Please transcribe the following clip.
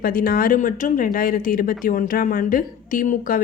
16 மற்றும் 2021ஆம் ஆண்டு திமுக.